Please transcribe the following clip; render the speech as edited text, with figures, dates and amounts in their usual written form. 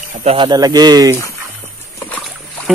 Atau ada lagi.